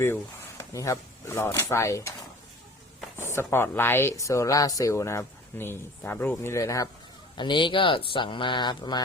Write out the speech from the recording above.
วิวนี่ครับ หลอดไฟ สปอตไลท์โซลาร์เซลล์นะครับ นี่ตามรูปนี้เลยนะครับ อันนี้ก็สั่งมาประมาณ